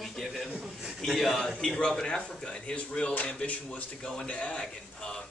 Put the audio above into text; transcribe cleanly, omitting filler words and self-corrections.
We give him. He grew up in Africa, and his real ambition was to go into ag. And